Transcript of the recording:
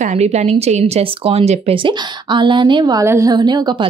Family planning చేయించేసుకో అని చెప్పేసి. అలానే వాళ్ళలోనే ఒక